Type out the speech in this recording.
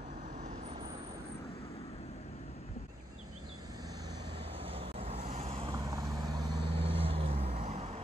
(no speech)